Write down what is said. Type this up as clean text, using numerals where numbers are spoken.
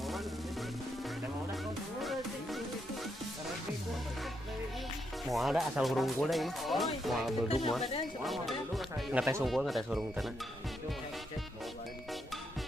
Moal da asal hurung da ieu mah. Moal beledug moal. Ngetes unggul, ngetes hurung teh.